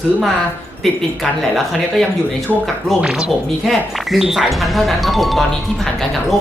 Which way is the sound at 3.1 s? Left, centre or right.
Centre.